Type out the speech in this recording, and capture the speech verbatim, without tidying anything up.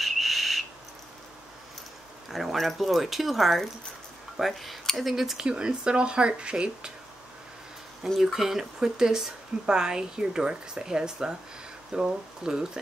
I don't want to blow it too hard, but I think it's cute and it's little heart-shaped. And you can put this by your door because it has the little glue thing.